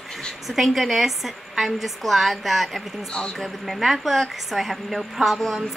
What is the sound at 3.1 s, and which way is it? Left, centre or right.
Speech, left.